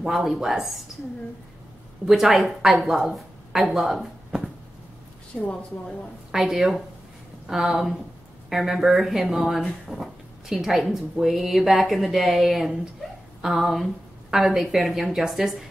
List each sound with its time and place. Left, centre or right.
0.0 s speech: centre
2.0 s a woman's voice: centre
5.3 s a woman's voice: centre
6.3 s a woman's voice: centre